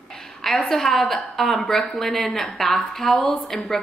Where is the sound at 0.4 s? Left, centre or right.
Centre.